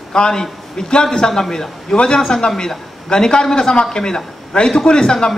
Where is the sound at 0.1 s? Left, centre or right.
Left.